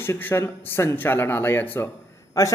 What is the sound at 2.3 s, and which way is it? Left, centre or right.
Speech, left.